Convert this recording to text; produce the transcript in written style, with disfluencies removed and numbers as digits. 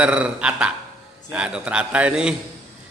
Atta. Nah, Dokter Atta ini.